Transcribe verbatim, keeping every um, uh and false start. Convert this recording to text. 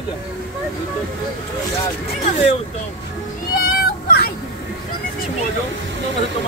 Eu tô todo molhado. E eu, então? E eu, pai? Te molhou? Não, mas eu tô